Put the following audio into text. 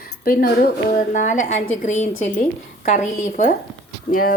പിന്നെ ഒരു 4-5 green chilli, കറി leaf.